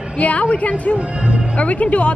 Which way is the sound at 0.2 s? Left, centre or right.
Left.